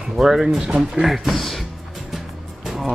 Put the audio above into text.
Wiring is complete.